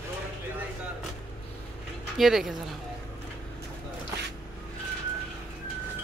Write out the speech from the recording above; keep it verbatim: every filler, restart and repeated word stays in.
ये देखें ज़रा।